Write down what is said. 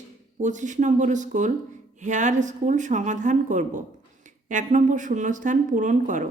25 নম্বর school hair school সমাধান করব। 1 নম্বর শূন্যস্থান পূরণ করো।